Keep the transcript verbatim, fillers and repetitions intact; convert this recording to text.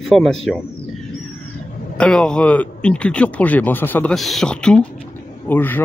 Formation. Alors, euh, une culture projet, bon, ça s'adresse surtout aux gens.